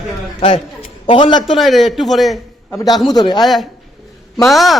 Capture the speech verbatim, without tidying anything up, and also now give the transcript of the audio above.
আয়, ওখন লাগতো না রে, একটু পরে আমি ডাকমু তোরে। আয় আয় মা।